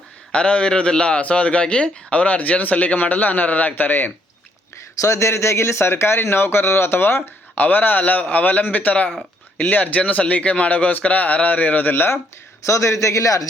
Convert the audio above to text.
ಅರ್ಹವಿರುವುದಿಲ್ಲ. So ಅದಕ್ಕಾಗಿ ಅವರು ಅರ್ಜಿಯನ್ನು ಸಲ್ಲಿಕೆ ಮಾಡಲು ಅನರ್ಹರಾಗ್ತಾರೆ. ಸೊ ಅದೇ ರೀತಿಯಾಗಿ ಇಲ್ಲಿ ಸರ್ಕಾರಿ ನೌಕರರು ಅಥವಾ ಅವರ ಅವಲಂಬಿತರ ಇಲ್ಲಿ ಅರ್ಜಿಯನ್ನು ಸಲ್ಲಿಕೆ ಮಾಡೋಕ್ಕೋಸ್ಕರ ಅರ್ಹರಿರೋದಿಲ್ಲ. ಸೊ ಅದೇ ರೀತಿಯಾಗಿ ಇಲ್ಲಿ ಅರ್ಜಿ.